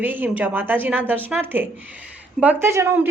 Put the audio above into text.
હિમજા માતાજીના દર્શનાર્થે ભક્તજનો ઉમટી.